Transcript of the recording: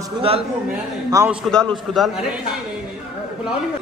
उसको डाल, हाँ उसको डाल, उसको डाल। अरे।